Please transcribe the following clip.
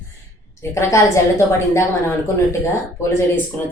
రకరకాల జడలతో పాటు ఇందాక మనం అనుకున్నట్టుగా పూల జడ వేసుకున్న.